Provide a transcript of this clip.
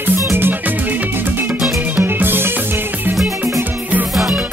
(no speech)